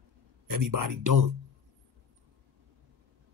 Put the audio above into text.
Everybody don't.